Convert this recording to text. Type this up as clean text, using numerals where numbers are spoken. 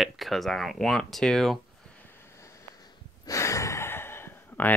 Because I don't want to. I